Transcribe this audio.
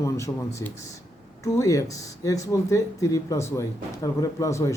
সমান সমান 6। Two x, x বলতে three plus Y, তারপরে প্লাস ওয়াই।